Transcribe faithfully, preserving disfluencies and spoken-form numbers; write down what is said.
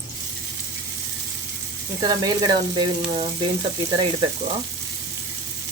ಈ ಥರ ಮೇಲ್ಗಡೆ ಒಂದು ಬೇವಿನ ಬೇವಿನ ಸೊಪ್ಪು ಈ ಥರ ಇಡಬೇಕು.